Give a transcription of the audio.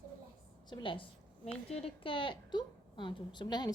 11. 11. Meja dekat tu? Ha tu, sebelah ni.